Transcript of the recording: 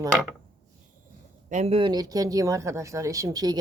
Ben bugün erkenciyim arkadaşlar. Eşim şey.